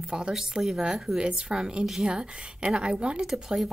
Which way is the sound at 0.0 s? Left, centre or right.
Centre.